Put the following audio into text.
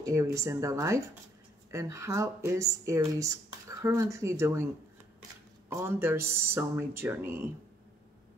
Aries in their life, and how is Aries currently doing on their soulmate journey?